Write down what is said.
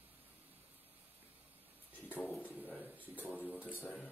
She told you, right? She told you what to say?